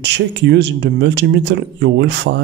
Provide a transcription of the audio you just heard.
Check using the multimeter, you will find.